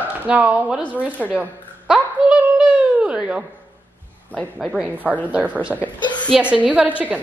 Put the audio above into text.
No, what does the rooster do? Cock-a-doodle-doo. There you go. My brain farted there for a second. Yes, and you got a chicken.